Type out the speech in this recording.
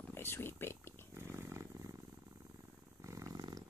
My sweet baby.